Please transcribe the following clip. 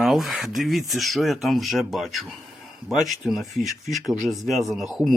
Дивіться, що я там вже бачу. Бачите, на фішка вже зв'язана хомут.